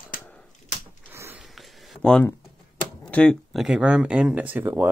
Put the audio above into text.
1, 2, okay, RAM in, let's see if it works.